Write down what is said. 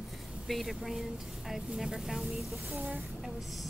Betabrand. I've never found these before. I was